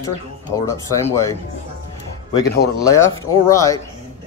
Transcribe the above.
Hold it up same way. We can hold it left or right.